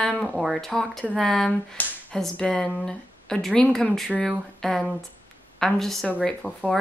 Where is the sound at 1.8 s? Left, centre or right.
Left.